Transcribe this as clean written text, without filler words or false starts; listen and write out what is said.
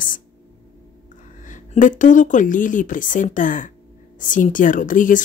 De Todo con Lili presenta. Cynthia Rodríguez.